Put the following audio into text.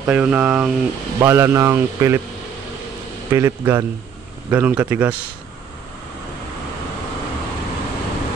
Kayo ng bala ng pellet gun, ganun katigas.